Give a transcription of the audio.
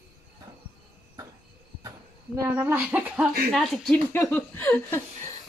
แมวน้ำลายนะครับ น่าจะกินอยู่